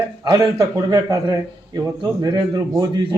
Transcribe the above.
ಆಡಳಿತ ಕೊಡಬೇಕಾದ್ರೆ ಇವತ್ತು ನರೇಂದ್ರ ಮೋದಿಜಿ.